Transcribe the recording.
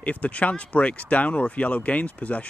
If the chance breaks down or if yellow gains possession,